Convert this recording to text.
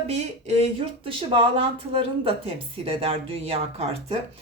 Bir yurt dışı bağlantılarını da temsil eder dünya kartı.